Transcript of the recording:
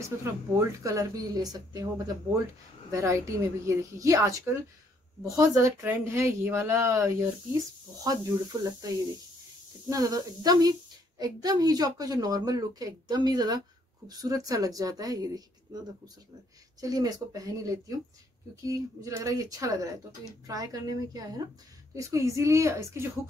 इसमें थोड़ा bold colour भी ले सकते हो, मतलब बोल्ड वैरायटी में भी। ये देखिए, ये आजकल बहुत ज़्यादा ट्रेंड है, ये वाला ईयर पीस बहुत ब्यूटीफुल लगता है। ये देखिए कितना ज़्यादा एकदम ही जो आपका जो नॉर्मल लुक है एकदम ही ज़्यादा खूबसूरत सा लग जाता है। ये देखिए कितना ज़्यादा खूबसूरत है। चलिए मैं इसको पहन ही लेती हूँ क्योंकि मुझे लग रहा है ये अच्छा लग रहा है, तो फिर ट्राई करने में क्या है ना, तो इसको ईजीली इसकी जो हुक।